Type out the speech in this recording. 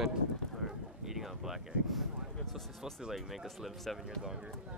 We're eating a black egg. It's supposed to like make us live 7 years longer.